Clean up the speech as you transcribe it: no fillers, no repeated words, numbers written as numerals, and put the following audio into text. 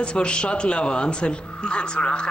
Որ շատ լավ է անցել։ Նենց ուրախ։